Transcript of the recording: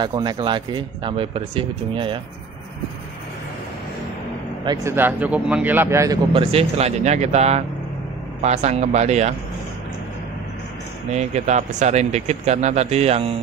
Konek lagi sampai bersih ujungnya ya. Baik, sudah cukup mengkilap ya, cukup bersih. Selanjutnya kita pasang kembali ya. Ini kita besarin dikit karena tadi yang